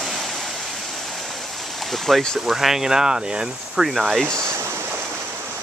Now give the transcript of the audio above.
The place that we're hanging out in. It's pretty nice.